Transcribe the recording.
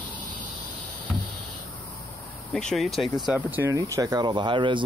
Make sure you take this opportunity, check out all the high-res.